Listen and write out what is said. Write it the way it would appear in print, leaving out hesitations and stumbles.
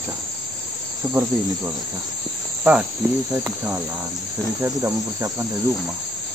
Seperti ini Tuan Raja. Tadi saya di jalan, jadi saya tidak mempersiapkan dari rumah.